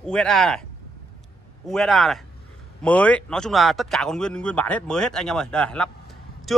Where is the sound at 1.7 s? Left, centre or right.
Centre.